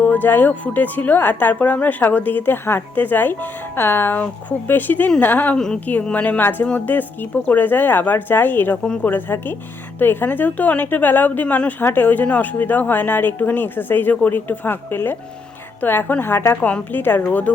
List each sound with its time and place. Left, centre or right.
0.0 s a woman's voice: left
5.5 s a woman's voice: centre
6.1 s a woman's voice: left
6.4 s a woman's voice: left